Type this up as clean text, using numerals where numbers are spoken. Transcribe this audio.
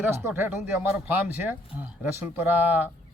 રસ્તો ઠેઠ સુધી અમારો ફાર્મ છે રસુલપરા.